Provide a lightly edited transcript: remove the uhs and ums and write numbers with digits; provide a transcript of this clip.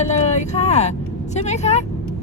เลยค่ะ ใช่ไหมคะ?